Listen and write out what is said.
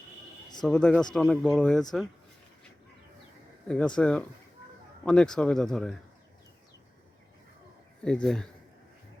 সবেদা গাছটা অনেক বড় হয়েছে, এ গাছে অনেক সবেদা ধরে। এই যে।